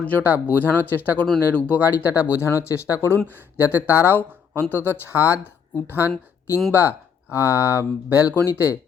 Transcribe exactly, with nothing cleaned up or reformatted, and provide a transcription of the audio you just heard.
বোঝানোর চেষ্টা করুন, এর উপকারিতাটা বোঝানোর চেষ্টা করুন, যাতে তারাও অন্তত ছাদ, উঠান কিংবা ব্যালকনিতে।